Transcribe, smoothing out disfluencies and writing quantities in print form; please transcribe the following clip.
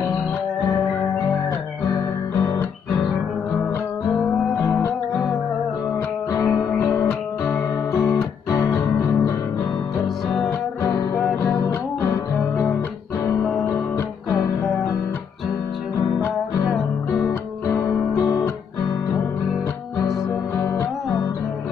Terserah padamu kalau itu maumu, kata jujur padaku. Mungkin semua.